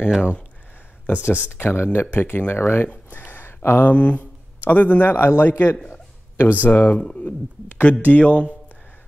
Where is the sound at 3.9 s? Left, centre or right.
Left.